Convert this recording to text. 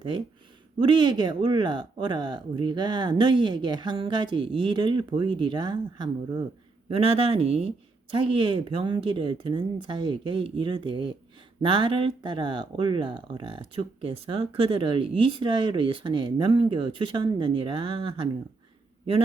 우리에게 올라오라. 우리가 너희에게 한 가지 일을 보이리라 하므로 요나단이 자기의 병기를 드는 자에게 이르되 나를 따라 올라오라. 주께서 그들을 이스라엘의 손에 넘겨 주셨느니라 하며.